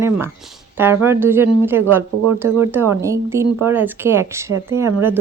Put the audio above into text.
মা। তারপর দুজন মিলে গল্প করতে করতে অনেক দিন পর আজকে একসাথে আমরা।